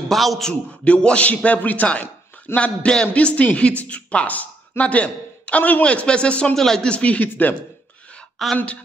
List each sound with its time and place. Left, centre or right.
0.1 s a man's voice: centre
0.5 s a woman's voice: left
6.5 s speech: centre
6.8 s a woman's voice: left
8.4 s a man's voice: centre